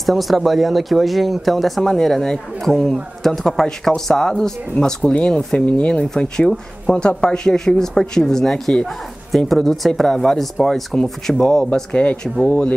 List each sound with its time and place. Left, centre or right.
0.0 s speech: centre; by 6.0 s left
6.0 s speech: centre
11.9 s speech: left